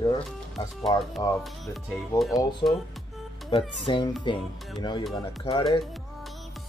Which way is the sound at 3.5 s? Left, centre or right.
Centre.